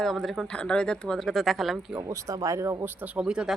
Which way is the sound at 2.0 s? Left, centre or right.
Right.